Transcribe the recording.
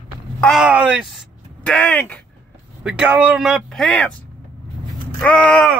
Oh, they stink! They got all over my pants! Oh!